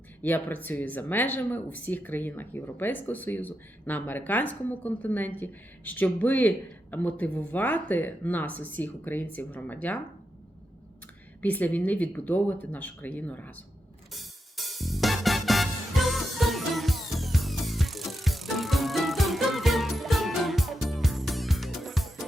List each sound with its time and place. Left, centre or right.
0.2 s speech: left
11.4 s speech: left
14.1 s music: centre